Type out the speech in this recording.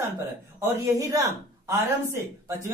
स्थान पर है। और यही राम आरंभ से 5वें।